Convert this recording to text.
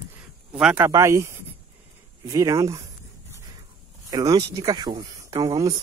Vai acabar aí virando lanche de cachorro. Então vamos.